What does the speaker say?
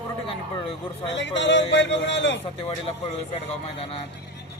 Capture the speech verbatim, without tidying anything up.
ठिकाणी पळलोय, गुरसाळ्यात पळलोय, सतेवाडीला पळलोय, पेडगाव मैदानात.